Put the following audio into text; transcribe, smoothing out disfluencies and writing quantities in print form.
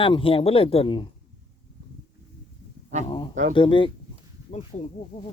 น้ำแห้งไปเลยต้น อ๋อเติมอีก มันฟุ้งฟูฟู